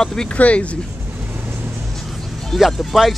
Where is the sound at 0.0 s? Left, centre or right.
Centre.